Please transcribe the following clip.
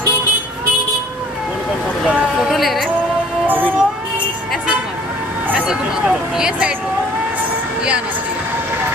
Photo ले रहे हैं, ऐसे घुमा दो, ऐसे घुमा दो, ये साइड लो, ये आना चाहिए।